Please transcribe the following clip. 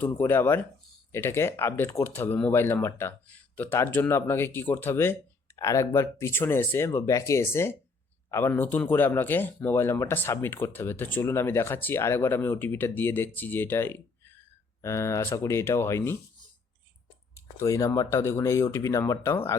নতুন করে আবার এটাকে আপডেট করতে হবে মোবাইল নাম্বারটা। তো তার জন্য আপনাকে কি করতে হবে, আর একবার পিছনে এসে বা ব্যাকে এসে আবার নতুন করে আপনাকে মোবাইল নাম্বারটা সাবমিট করতে হবে। তো চলুন আমি দেখাচ্ছি, আরেকবার আমি ওটিপিটা দিয়ে দেখছি যে এটাই, আশা করি এটাও হয়নি। তো এই নাম্বারটাও দেখুন, এই ওটিপি নাম্বারটাও।